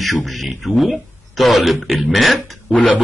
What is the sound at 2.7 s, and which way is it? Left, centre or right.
Speech, left.